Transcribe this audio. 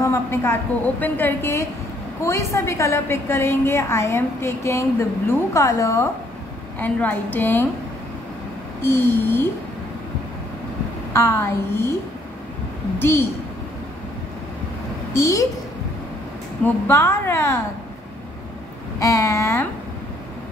हम अपने कार्ड को ओपन करके कोई सा भी कलर पिक करेंगे। I am taking the blue colour and writing EID, Eid Mubarak. M।